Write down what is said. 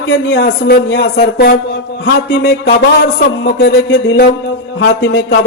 নিয়ে আসলো। নিয়ে আসার পর হাতিমে কাবার সম্মুখে রেখে দিল। হাতিমে কাবা।